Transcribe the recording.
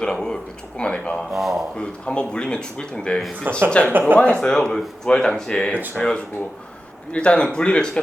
더라고요. 그 조그만 애가. 그 한번 물리면 죽을 텐데 그 진짜 요만했어요. 그 부활 당시에. 그쵸. 그래가지고 일단은 분리를 시켰.